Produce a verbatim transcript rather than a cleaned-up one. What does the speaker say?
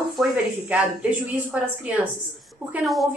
Não foi verificado prejuízo para as crianças, porque não houve.